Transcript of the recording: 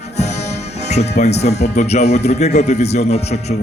Przed Państwem pododdziały drugiego dywizjonu.